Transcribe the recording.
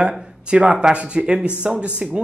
Tiram a taxa de emissão de segunda.